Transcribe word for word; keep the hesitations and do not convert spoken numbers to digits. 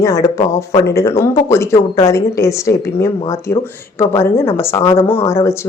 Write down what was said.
அடுப்பை ஆஃப் பண்ணிவிடுங்க. ரொம்ப கொதிக்க விட்றாதீங்க, டேஸ்ட்டை எப்பயுமே மாற்றிடும். இப்போ பாருங்கள், நம்ம சாதமும் ஆற வச்சு.